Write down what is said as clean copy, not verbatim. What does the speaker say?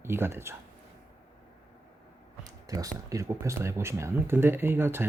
2가 되죠. 대각선끼리 곱해서 해보시면, 근데 A가